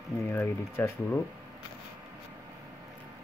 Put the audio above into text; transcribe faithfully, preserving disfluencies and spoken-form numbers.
Ini lagi dicas dulu.